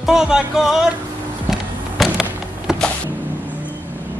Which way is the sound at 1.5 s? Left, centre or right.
Centre.